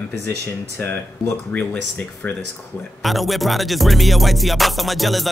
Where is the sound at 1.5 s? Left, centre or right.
Centre.